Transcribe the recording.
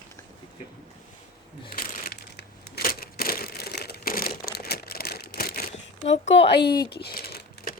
แล้วก็ไอ